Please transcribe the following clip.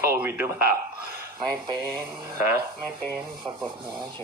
โควิดหรือเปล่า ไม่เป็น ฮะ ไม่เป็นปวดหัวเฉย.